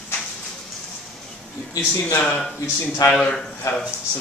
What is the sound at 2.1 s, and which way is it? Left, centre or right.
Speech, left.